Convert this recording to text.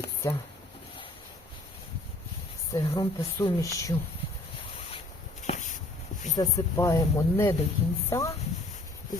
Все ґрунтосумішшю засипаємо не до кінця. І